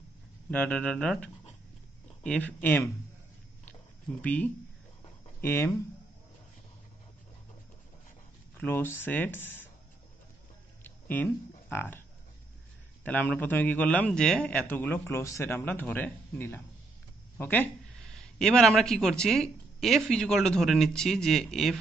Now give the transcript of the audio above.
Dot dot dot dot F m be m closed sets in R. তাহলে আমরা প্রথমে কি করলাম যে এতগুলো ক্লোজ সেট আমরা ধরে নিলাম। ওকে, এবার আমরা কি করছি? F is equal to ধরে নিচ্ছি যে এফ।